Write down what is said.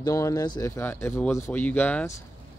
Doing this if it wasn't for you guys.